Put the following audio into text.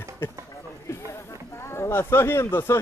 Olha lá, sorrindo, sorrindo.